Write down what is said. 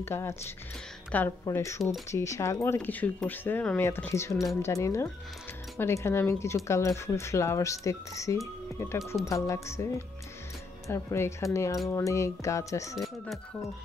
গাছ, তারপরে সবজি, শাক, অনেক কিছুই করছে। আমি এত কিছুর নাম জানি না। আর এখানে আমি কিছু কালারফুল ফ্লাওয়ার্স দেখতেছি, এটা খুব ভালো লাগছে। তারপরে এখানে আরো অনেক গাছ আছে। দেখো।